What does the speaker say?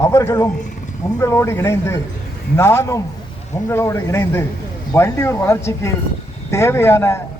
அவர்களும் உங்களோடு இணைந்து, நானும் உங்களோடு இணைந்து வள்ளியூர் வளர்ச்சிக்கு தேவையான